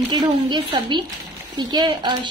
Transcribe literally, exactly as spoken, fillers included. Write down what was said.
होंगे सभी, ठीक है।